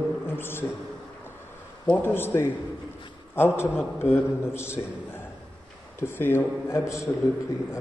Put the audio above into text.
Of sin. What is the ultimate burden of sin? To feel absolutely